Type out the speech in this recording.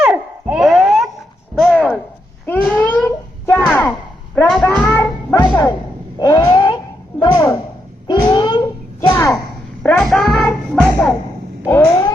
1, 2, 3, 4. प्रकार बदल. 1, 2, 3, 4. प्रकार बदल. 1.